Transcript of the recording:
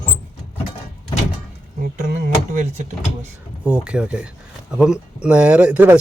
ന്യൂട്രലിന്ന് ഇങ്ങോട്ട് വലിച്ചിട്ട്. ഓക്കെ. അപ്പം നേരെ ഇത്തിരി.